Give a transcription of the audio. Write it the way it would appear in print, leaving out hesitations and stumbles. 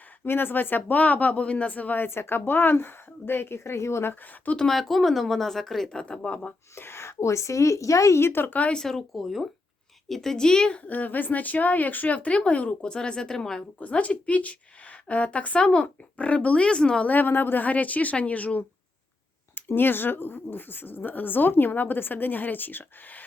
Він називається баба, або він називається кабан в деяких регіонах. Тут у мене комином вона закрита, та баба. Ось, і я її торкаюся рукою. І тоді визначаю, якщо я втримаю руку, зараз я тримаю руку, значить, піч так само приблизно, але вона буде гарячіша, ніж зовні, вона буде всередині гарячіша.